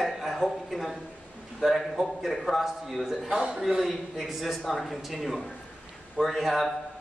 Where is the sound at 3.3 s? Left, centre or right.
Centre.